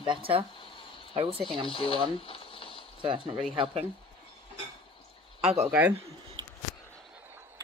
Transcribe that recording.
Better. I also think I'm due one, so that's not really helping. I gotta go.